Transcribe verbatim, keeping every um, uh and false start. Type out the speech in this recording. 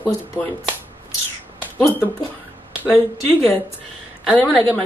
What's the point? What's the point? Like, do you get? And then when I get my